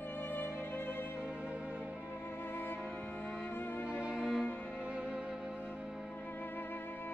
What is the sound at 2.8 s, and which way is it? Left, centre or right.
Music, left.